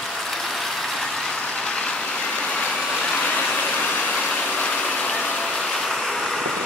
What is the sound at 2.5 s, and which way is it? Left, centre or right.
Vehicle, centre.